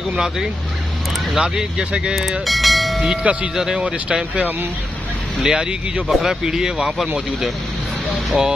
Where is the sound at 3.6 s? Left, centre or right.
Centre.